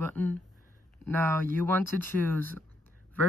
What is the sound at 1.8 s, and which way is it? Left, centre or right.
Speech, right.